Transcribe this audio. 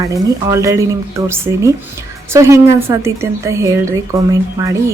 ಮಾಡೇನಿ, ಆಲ್ರೆಡಿ ನಿಮ್ಗೆ ತೋರಿಸೀನಿ. ಸೊ ಹೆಂಗೆ ಅನ್ಸತೈತಿ ಅಂತ ಹೇಳ್ರಿ, ಕಾಮೆಂಟ್ ಮಾಡಿ.